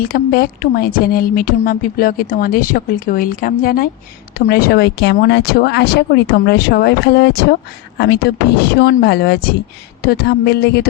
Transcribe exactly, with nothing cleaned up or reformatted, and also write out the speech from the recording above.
Welcome back to my channel Mithun Mampi ব্লগে তোমাদের সকলকে welcome জানাই। তোমরা সবাই কেমন আছো? আশা করি তোমরা সবাই ভালো আছো। আমি তো ভীষণ ভালো আছি। তো থাম্বনেল দেখে তো।